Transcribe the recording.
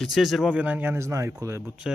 Кільце зірвав я не знаю коли, бо це.